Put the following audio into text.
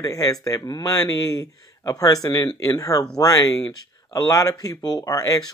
That has that money, a person in her range, a lot of people are actually